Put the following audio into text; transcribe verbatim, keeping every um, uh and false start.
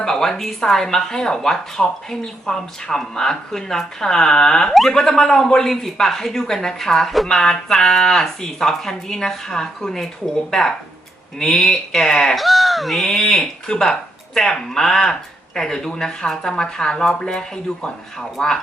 แบบว่าดีไซน์มาให้แบบว่า top ให้มีความฉ่ำมากขึ้นนะคะ เดี๋ยวเราจะมาลองบนริมฝีปากให้ดูกันนะคะ มาจ้าสี Soft Candy นะคะ คือใน tube แบบ นี่แก นี่คือแบบแจ่มมาก แต่เดี๋ยวดูนะคะจะมาทารอบแรกให้ดูก่อนนะคะว่า